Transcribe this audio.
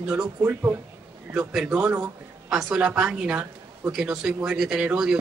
No los culpo, los perdono, paso la página, porque no soy mujer de tener odio.